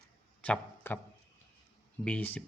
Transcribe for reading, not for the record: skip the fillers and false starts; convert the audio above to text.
จับกับ B